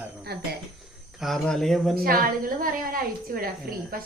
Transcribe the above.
അതെ. കാരണം അല്ലെങ്കിൽ ഇവൻ പക്ഷെ ആളുകൾ പറയും അവനെ അഴിച്ചു വിടാം ഫ്രീ. പക്ഷെ.